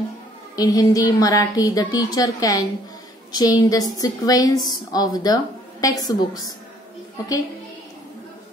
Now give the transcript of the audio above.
In Hindi, Marathi, the teacher can change the sequence of the textbooks. Okay.